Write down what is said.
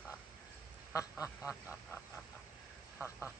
(no speech)